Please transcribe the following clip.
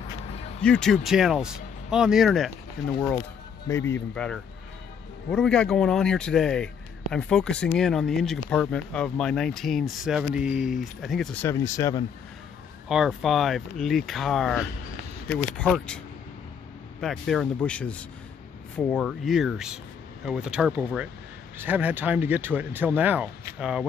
YouTube channels on the internet in the world, maybe even better. What do we got going on here today? I'm focusing in on the engine compartment of my 1970, I think it's a 77 R5 Le Car. It was parked back there in the bushes for years with a tarp over it. Just haven't had time to get to it until now.